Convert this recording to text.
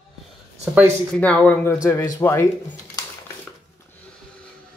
So basically now what I'm going to do is wait.